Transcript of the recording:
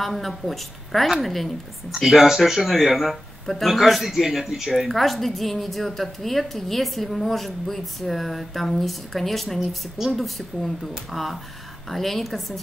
На почту. Правильно, Леонид Константинович? Да, совершенно верно. Потому мы каждый день отвечаем. Каждый день идет ответ, если, может быть, там, не, конечно, не в секунду в секунду, а Леонид Константинович.